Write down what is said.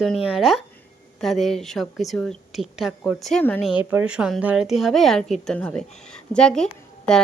কীর্তনিয়ারা তাদের সব কিছু ঠিকঠাক করছে, মানে এরপরে সন্ধ্যা আরতি হবে আর কীর্তন হবে। যাকে তারা।